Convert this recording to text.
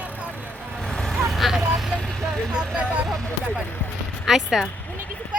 আচ্ছা। উনি কিছু।